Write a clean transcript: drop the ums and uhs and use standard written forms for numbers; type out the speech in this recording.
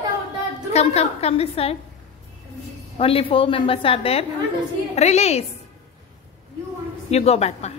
Come, come, come this side. Only 4 members are there. Release. You go back, ma.